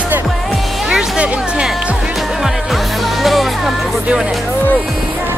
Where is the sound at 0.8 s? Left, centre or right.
Centre.